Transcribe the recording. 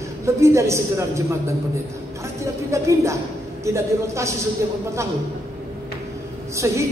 Lebih dari sekedar jemaat dan pendeta. Karena tidak pindah-pindah, tidak dirotasi setiap 4 tahun. Sehingga